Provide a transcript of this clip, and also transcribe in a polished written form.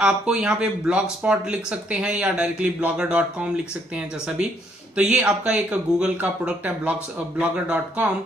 आपको यहाँ पे ब्लॉग स्पॉट लिख सकते हैं या डायरेक्टली blogger.com लिख सकते हैं, जैसा भी। तो ये आपका एक गूगल का प्रोडक्ट है blogger.com।